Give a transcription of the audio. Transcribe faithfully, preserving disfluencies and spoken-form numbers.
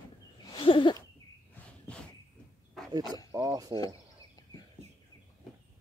It's awful.